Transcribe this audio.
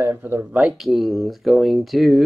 For the Vikings, going to